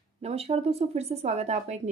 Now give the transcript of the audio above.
नमस्कार दोस्तों, फिर से स्वागत है आपका एक।